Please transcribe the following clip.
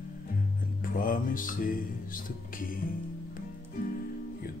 and promises to keep. You